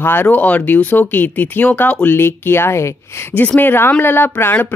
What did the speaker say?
त्योहारों और दिवसों की तिथियों का उल्लेख किया है, जिसमें रामलला प्राण।